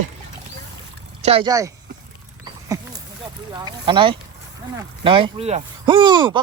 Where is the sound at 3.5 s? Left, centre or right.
Centre.